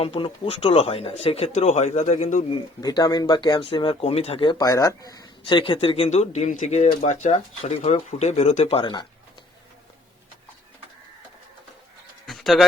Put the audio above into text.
সম্পূর্ণ পুষ্টলও হয় না, সেক্ষেত্রেও হয়। তাতে কিন্তু ভিটামিন বা ক্যালসিয়ামের কমি থাকে পায়রার, সেই ক্ষেত্রে কিন্তু ডিম থেকে বাচ্চা সঠিকভাবে ফুটে বেরোতে পারে না। তা।